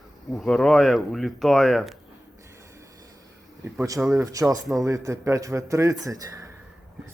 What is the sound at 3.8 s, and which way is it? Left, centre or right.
Speech, centre.